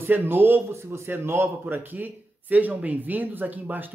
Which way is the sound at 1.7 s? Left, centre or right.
Right.